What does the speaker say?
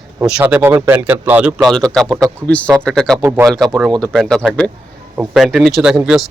এবং সাথে পাবেন প্যান্ট কাট প্লাজো। প্লাজোটা কাপড়টা খুবই সফট একটা কাপড়, ভয়েল কাপড়ের মধ্যে প্যান্টটা থাকবে। এবং প্যান্টের নিচে দেখেন ভিউয়ার্স,